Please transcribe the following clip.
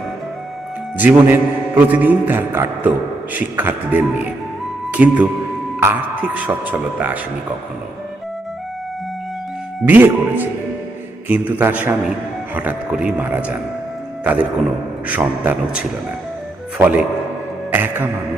জীবনের প্রতিদিন তার কাটত শিক্ষার্থীদের নিয়ে, কিন্তু আর্থিক সচ্ছলতা আসেনি কখনো। বিয়ে করেছিলেন, কিন্তু তার স্বামী হঠাৎ করেই মারা যান। তাদের কোনো সন্তানও ছিল না। ফলে একা মানুষ।